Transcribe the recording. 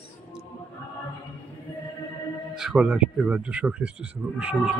Schola śpiewa Duszo Chrystusowa usiądź.